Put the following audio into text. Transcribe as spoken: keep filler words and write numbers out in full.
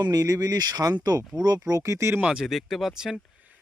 নিলিবিলি শান্ত পুরো প্রকৃতির মাঝে দেখতে পাচ্ছেন।